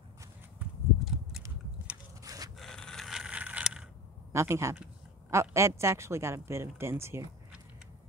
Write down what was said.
Nothing happened. Oh, it's actually got a bit of dents here.